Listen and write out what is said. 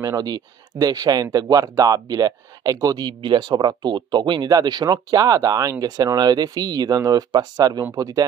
Meno di decente, guardabile e godibile soprattutto. Quindi dateci un'occhiata, anche se non avete figli, tanto per passarvi un po' di tempo.